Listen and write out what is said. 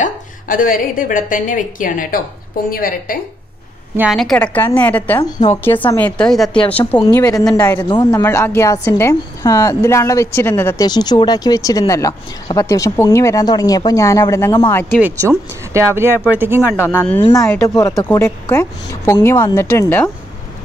അതുവരെ ഇത് ഇവിടെ തന്നെ വെക്കുകയാണ് കേട്ടോ, പൊങ്ങി വരട്ടെ. ഞാൻ കിടക്കാൻ നേരത്ത് നോക്കിയ സമയത്ത് ഇത് അത്യാവശ്യം പൊങ്ങി വരുന്നുണ്ടായിരുന്നു. നമ്മൾ ആ ഗ്യാസിന്റെ ഇതിലാണല്ലോ വെച്ചിരുന്നത്, അത്യാവശ്യം ചൂടാക്കി വെച്ചിരുന്നല്ലോ. അപ്പോൾ അത്യാവശ്യം പൊങ്ങി വരാൻ തുടങ്ങിയപ്പോൾ ഞാൻ അവിടെ നിന്ന് അങ്ങ് മാറ്റി വെച്ചു. രാവിലെ ആയപ്പോഴത്തേക്കും കണ്ടോ നന്നായിട്ട് പുറത്തു കൂടെയൊക്കെ പൊങ്ങി വന്നിട്ടുണ്ട്.